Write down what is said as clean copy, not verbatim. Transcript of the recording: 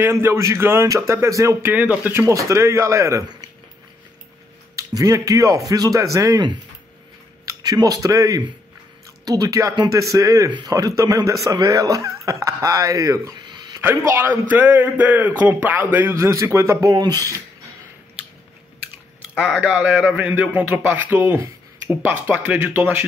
Candle gigante, até desenho o candle, até te mostrei, galera. Vim aqui, ó, fiz o desenho. Te mostrei tudo que ia acontecer. Olha o tamanho dessa vela. Vai embora, trader, comprado aí 250 pontos. A galera vendeu contra o pastor. O pastor acreditou na